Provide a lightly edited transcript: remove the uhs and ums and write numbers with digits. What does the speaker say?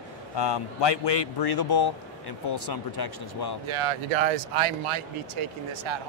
Lightweight, breathable, and full sun protection as well. Yeah, you guys, I might be taking this hat